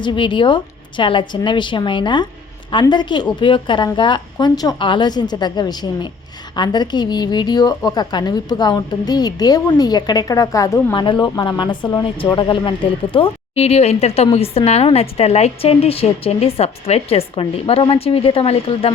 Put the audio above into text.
Video చాలా చిన్న విషయమైనా అందరికీ ఉపయోగకరంగా కొంచెం ఆలోచించదగ్గ విషయమే. అందరికీ ఈ వీడియో ఒక కనువిప్పుగా ఉంటుంది. దేవుణ్ణి ఎక్కడెక్కడో కాదు, మనలో మన మనసులోనే చూడగలమని తెలుపుతూ వీడియో ఇంతటితో ముగిస్తున్నాను. నచ్చితే లైక్ చేయండి, షేర్ చేయండి, సబ్స్క్రైబ్ చేసుకోండి. మరో మంచి వీడియోతో మళ్ళీ కలుద్దాం.